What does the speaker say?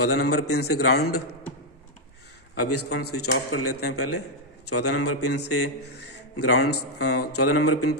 14 number pin से ground, अब इसको हम स्विच ऑफ कर लेते हैं पहले। 14 नंबर पिन से ground, 14 number pin.